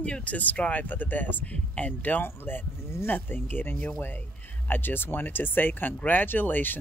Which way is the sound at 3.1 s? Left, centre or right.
Left.